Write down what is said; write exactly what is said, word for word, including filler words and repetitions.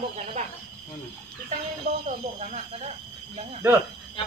Sana, Bang. Mana? Pisangnya yang di bawah tuh, Bang, sana, kada bilangnya. Duh.